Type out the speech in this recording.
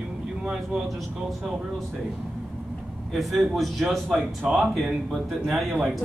You might as well just go sell real estate. If it was just like talking, but now you're like.